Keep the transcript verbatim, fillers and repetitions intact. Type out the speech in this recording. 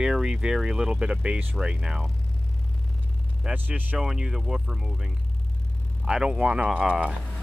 Very, very little bit of bass right now. That's just showing you the woofer moving. I don't wanna uh,